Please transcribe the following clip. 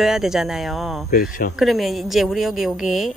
되잖아요. 그렇죠. 그러면 이제 우리 여기.